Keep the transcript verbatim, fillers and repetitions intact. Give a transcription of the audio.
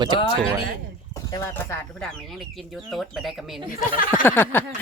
บ่จักถ้วย แต่ว่าประสาทผู้ดังนี่ยังได้กินอยู่โต๊ดบ่ได้กระเมนอยู่ซะ